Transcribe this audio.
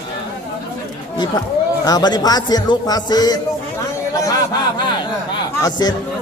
มีผ้า บัดนี้ผ้าเช็ดลูก ผ้าเช็ด เอาผ้า ผ้า ผ้า เอาเช็ด